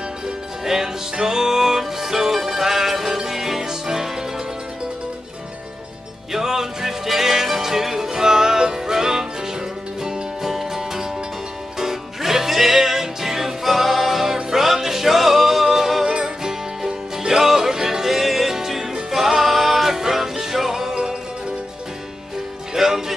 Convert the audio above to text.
and the storm so violently slow. You're drifting too far from the shore. Drifting too far from the shore. You're drifting too far from the shore. Come to